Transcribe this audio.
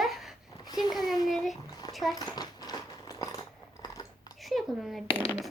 Bütün kalemleri çıkart. Şunu kullanabilirim.